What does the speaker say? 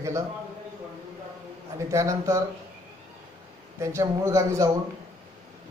केलं आणि त्यानंतर त्यांच्या मूळ गावी जाऊन.